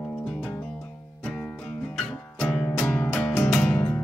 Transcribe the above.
(no speech)